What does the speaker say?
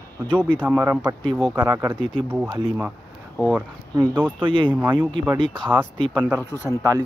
जो भी था मरहम पट्टी वो करा करती थी बू हलीमा। और दोस्तों ये हुमायूं की बड़ी खास थी। 1547।